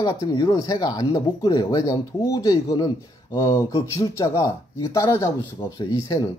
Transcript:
같으면 이런 새가 못 그려요. 왜냐하면 도저히 이거는 그 기술자가 이거 따라잡을 수가 없어요. 이 새는.